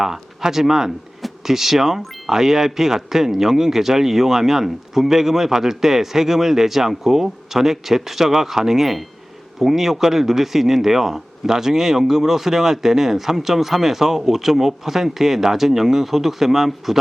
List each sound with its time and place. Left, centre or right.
0.0 s speech: centre